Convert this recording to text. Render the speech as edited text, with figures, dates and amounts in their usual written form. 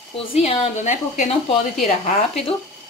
Cozinhando, né? Porque não pode tirar rápido.